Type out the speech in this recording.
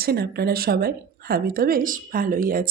আপনারা সবাই? আমি তো বেশ ভালোই আছি।